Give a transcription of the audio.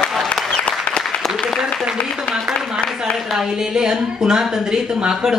एक तर तंद्रीत माकड मान साळत राहिलेले अन पुन्हा तंद्रीत माकड.